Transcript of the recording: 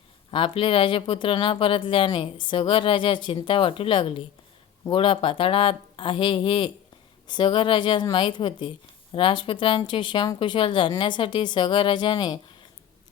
आपले राजपुत्र न परतल्याने सगर राजास चिंता वाटू लागली. घोडा पाताळात आहे हे सगर राजास माहीत होते. राजपुत्रांचे क्षेमकुशल जाणण्यासाठी सगर राजाने.